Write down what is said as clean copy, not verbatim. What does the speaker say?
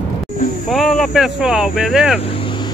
Fala pessoal, beleza?